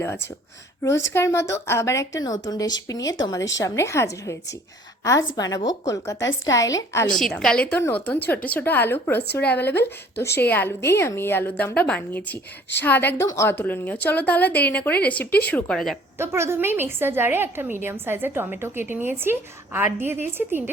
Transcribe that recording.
আছো। রোজকার মতো আবার একটা নতুন রেসিপি নিয়ে তোমাদের সামনে হাজির হয়েছি। আজ বানাবো কলকাতা স্টাইলের আলুর দম। শীতকালে তো নতুন ছোট ছোট আলু প্রচুর অ্যাভেলেবেল, তো সেই আলু দিয়েই আমি এই আলুর দমটা বানিয়েছি। স্বাদ একদম অতুলনীয়। চলো তাহলে দেরি না করে রেসিপিটি শুরু করা যাক। তো প্রথমেই মিক্সার জারে একটা মিডিয়াম সাইজের টমেটো কেটে নিয়েছি আর দিয়ে দিয়েছি 3টে।